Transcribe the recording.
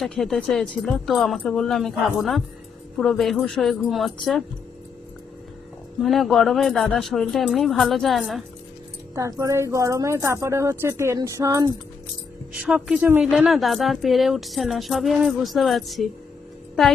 খেতে চেয়েছিল, তো আমাকে বললো আমি খাবো না, পুরো বেহুশ হয়ে ঘুমোচ্ছে। মানে গরমে দাদার শরীরটা এমনি ভালো যায় না, তারপরে এই গরমে, তারপরে হচ্ছে টেনশন, সব কিছু মিলে না দাদা আর পেরে উঠছে না, সবই আমি বুঝতে পারছি। তাই।